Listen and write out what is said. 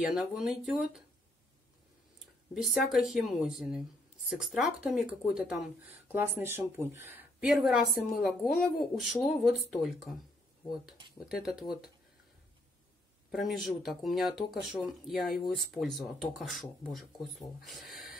Пена вон идет. Без всякой химозины. С экстрактами, какой-то там классный шампунь. Первый раз я мыла голову, ушло вот столько. Вот этот вот промежуток. У меня только что я его использовала. Только что, боже, какое слово.